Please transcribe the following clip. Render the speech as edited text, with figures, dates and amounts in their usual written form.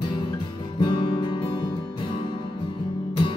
(no speech)